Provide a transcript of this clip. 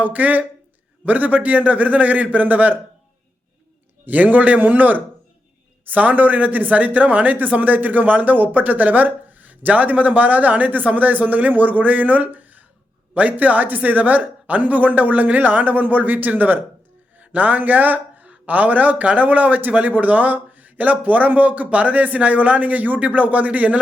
விருதுப்பட்டி என்ற விருதுநகரில் பிறந்தவர். எங்களுடைய முன்னோர் சான்றோர் இனத்தின் சரித்திரம் அனைத்து சமுதாயத்திற்கும் வாழ்ந்த ஒப்பற்ற தலைவர். ஜாதி மதம் பாராத அனைத்து சமுதாய சொந்தங்களையும் ஒரு குடையினுள் வைத்து ஆட்சி செய்தவர். அன்பு கொண்ட உள்ளங்களில் ஆண்டவன் போல் வீற்றிருந்தவர். நாங்கள் அவரை கடவுளாக வச்சு வழிபடுதோம். எல்லாம் புறம்போக்கு பரதேசி நாய்வெல்லாம் நீங்கள் யூடியூப்பில் உட்காந்துக்கிட்டு என்ன.